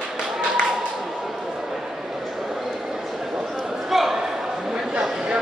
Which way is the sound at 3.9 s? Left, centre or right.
Centre.